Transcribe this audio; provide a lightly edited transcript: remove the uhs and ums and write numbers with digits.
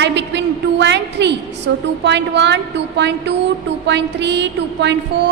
Between 2 and 3. So 2.1, 2.2, 2.3, 2.4,